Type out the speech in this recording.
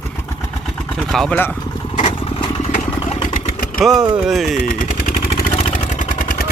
ขึ้นเขาไปแล้ว เฮ้ย